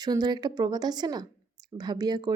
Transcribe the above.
সুন্দর একটা প্রবাদ আছে না, ভাবিয়া।